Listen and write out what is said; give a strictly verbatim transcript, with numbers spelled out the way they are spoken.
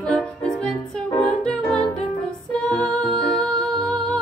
Glow, this winter wonder, wonderful snow.